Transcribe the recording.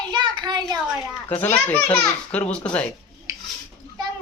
कसं लागतंय खरबूज? खरबूज कसं आहे?